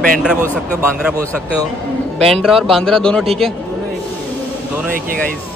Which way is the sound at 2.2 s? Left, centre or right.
Centre.